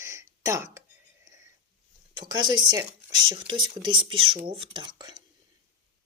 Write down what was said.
Так. Показується, що хтось кудись пішов. Так.